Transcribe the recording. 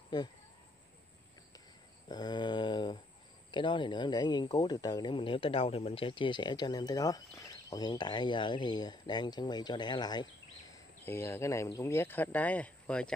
Cái đó thì nữa để nghiên cứu từ từ, để mình hiểu tới đâu thì mình sẽ chia sẻ cho anh em tới đó. Còn hiện tại giờ thì đang chuẩn bị cho đẻ lại. Thì cái này mình cũng vét hết đáy, phơi.